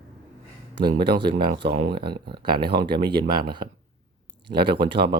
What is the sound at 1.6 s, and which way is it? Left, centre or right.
Speech, right.